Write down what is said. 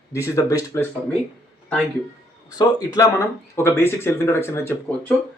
This is the best place for me. Thank you. So ఇట్లా మనం ఒక basic self introduction అనేది చెప్పుకోవచ్చు.